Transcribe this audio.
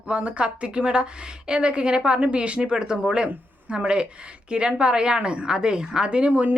വന്ന് കത്തിക്കുമെടാ എന്നൊക്കെ ഇങ്ങനെ പറഞ്ഞ് ഭീഷണിപ്പെടുത്തുമ്പോൾ നമ്മുടെ കിരൺ പറയാണ്, അതെ അതിന് മുന്നേ.